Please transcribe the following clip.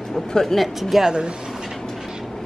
We're putting it together.